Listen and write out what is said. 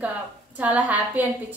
ఇంకా చాలా హ్యాపీ అనిపించింది.